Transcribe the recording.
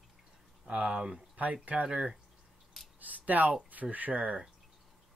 Pipe cutter, stout for sure.